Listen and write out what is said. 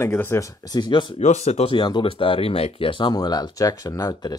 Mielenkiintoista, jos se tosiaan tulisi tämä remake ja Samuel L. Jackson näyttelisi.